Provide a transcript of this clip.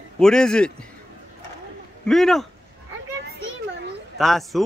What is it? Mira. I can see, Mommy. Está.